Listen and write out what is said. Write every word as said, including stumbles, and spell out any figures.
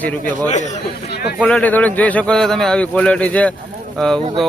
રૂપિયા ભાવ છે. તો ક્વોલિટી થોડીક જોઈ શકો છો તમે, આવી ક્વોલિટી છે. અ, ઉગા.